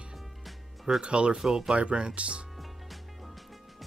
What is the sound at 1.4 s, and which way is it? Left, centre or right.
Speech, centre.